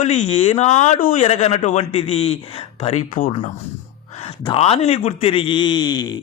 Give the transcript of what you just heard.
ఏనాడు ఎరగనటువంటిది పరిపూర్ణం. దానిని గుర్తెరిగి.